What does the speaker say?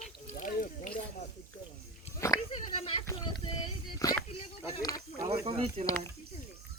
আবার কমই ছিল।